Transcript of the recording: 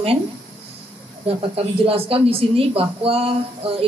Dapat kami jelaskan di sini bahwa.